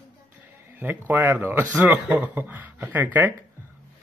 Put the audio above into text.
Lyk kwaaier daar so. Okay, kyk.